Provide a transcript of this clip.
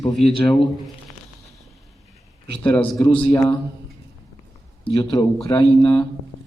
Powiedział, że teraz Gruzja, jutro Ukraina.